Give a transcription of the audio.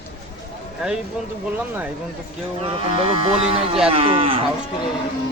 এই পর্যন্ত বললাম না, এই পর্যন্ত কেউ এরকম ভাবে বলি নাই যে এত সাহস করে এরকম।